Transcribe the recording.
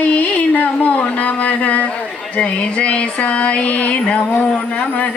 நமோ நமக. ஜெய் ஜெய் சாயி நமோ நமக.